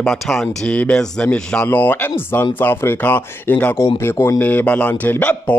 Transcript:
Bathandi bezemidlalo eMzantsi Afrika, ingakumbi kuni balandeli bebhola.